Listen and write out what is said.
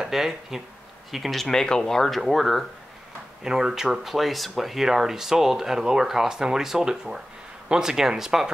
Day, he can just make a large order in order to replace what he had already sold at a lower cost than what he sold it for. Once again, the spot